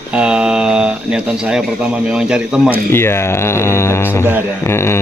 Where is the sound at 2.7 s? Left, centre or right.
Left.